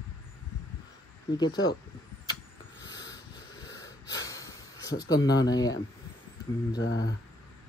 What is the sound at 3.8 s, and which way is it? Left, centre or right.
Snort, left.